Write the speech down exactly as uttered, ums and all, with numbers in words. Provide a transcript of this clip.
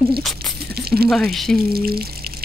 Marshy.